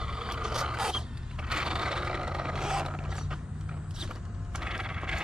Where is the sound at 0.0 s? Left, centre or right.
Centre.